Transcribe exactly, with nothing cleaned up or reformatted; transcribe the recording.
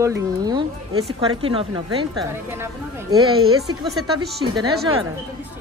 Bolinho, esse quarenta e nove reais e noventa centavos? quarenta e nove reais e noventa centavos. É esse que você tá vestida, né, Jana?